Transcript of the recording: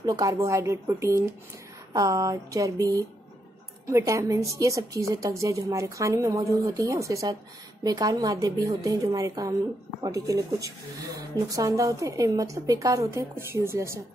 लोग carbohydrate, protein, चर्बी, vitamins, ये सब चीज़ें तग़ज़िया जो हमारे खाने में मौजूद होती हैं। उसके साथ बेकार मादे भी होते हैं जो हमारे काम बॉडी के लिए कुछ नुकसानदा होते हैं, मतलब बेकार होते हैं, कुछ यूजलेस है।